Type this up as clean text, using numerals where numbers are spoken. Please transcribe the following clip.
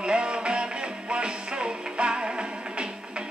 Love and it was so fine.